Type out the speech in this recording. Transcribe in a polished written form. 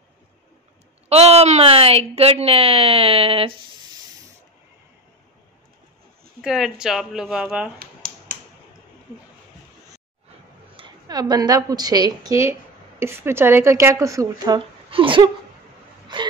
Oh my goodness, good job Lubaba. अब बंदा पूछे कि इस बेचारे का क्या कसूर था।